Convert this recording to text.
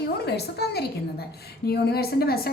Universe തന്നിരിക്കുന്നത്. യൂണിവേഴ്സിന്റെ message.